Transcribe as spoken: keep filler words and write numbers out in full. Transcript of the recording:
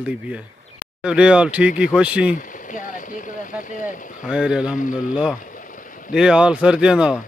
भी है। दे हाल ठीक ही खुशी खैर अल्हम्दुलिल्लाह। दे हाल सर्दियां दा।